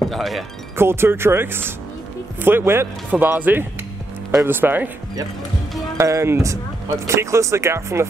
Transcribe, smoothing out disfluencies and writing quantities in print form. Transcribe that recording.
Oh yeah. Call two tricks. Flip whip for Barzy over the spank. Yep. And kickless the gap from the